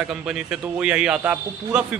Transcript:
Company से, तो वो यही आता है आपको पूरा।